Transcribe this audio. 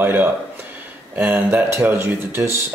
Light up, and that tells you that this